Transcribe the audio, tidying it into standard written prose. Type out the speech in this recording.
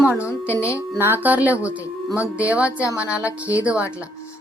म्हणून त्याने नाकारले होते. मग देवाच्या मनाला खेद वाटला.